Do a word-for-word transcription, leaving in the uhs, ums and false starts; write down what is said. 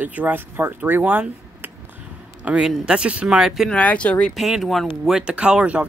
The Jurassic Park three one. I mean, that's just my opinion. I actually repainted one with the colors of